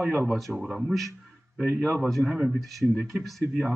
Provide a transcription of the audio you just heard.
Yalvaç'a uğramış ve Yalvaç'ın hemen bitişindeki Pisidia.